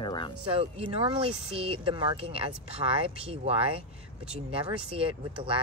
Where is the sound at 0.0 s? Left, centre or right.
Centre.